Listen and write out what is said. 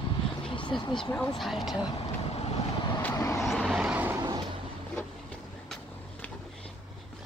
Weil ich das nicht mehr aushalte.